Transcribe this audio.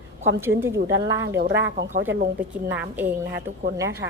ความชื้นจะอยู่ด้านล่างเดี๋ยวรากของเขาจะลงไปกินน้ำเองนะคะ ทุกคนเนี่ยค่ะ